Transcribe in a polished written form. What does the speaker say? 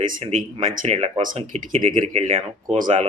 వేసింది. మంచినీళ్ల కోసం కిటికీ దగ్గరికి వెళ్ళాను. కూజాలో.